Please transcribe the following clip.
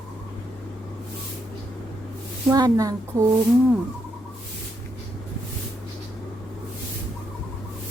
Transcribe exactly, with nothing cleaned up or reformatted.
ว่านนางคุ้ม